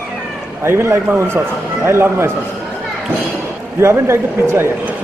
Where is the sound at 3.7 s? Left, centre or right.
Right.